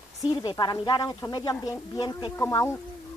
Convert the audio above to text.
Sirve para mirar a nuestro medio ambiente como a un